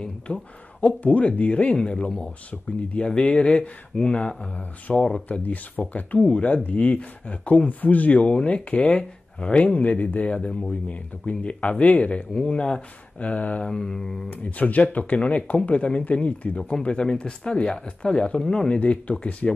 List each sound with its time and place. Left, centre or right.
0.0 s speech: left
2.5 s speech: left
5.0 s speech: centre
5.5 s speech: left
13.7 s mantra: centre
14.3 s speech: left